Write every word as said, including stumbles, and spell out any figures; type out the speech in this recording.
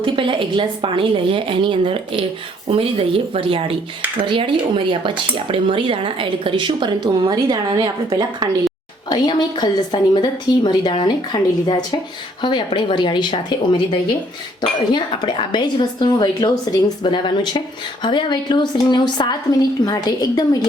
સૌથી પહેલાં એક ગ્લાસ પાણી લઈએ, એની અંદર એ ઉમેરી દઈએ વરિયાળી. વરિયાળી ઉમેર્યા પછી આપણે મરીદાણા એડ કરીશું, પરંતુ મરીદાણાને આપણે પહેલાં ખાંડી. અહીંયા મેં ખલદસ્તાની મદદથી મરીદાણાને ખાંડી લીધા છે. હવે આપણે વરિયાળી સાથે ઉમેરી દઈએ. તો અહીંયા આપણે આ બે જ વસ્તુનું weight loss rings બનાવવાનું છે. હવે આ વેઇટ લોસ રિંગને હું સાત મિનિટ માટે એકદમ મીડિયમ.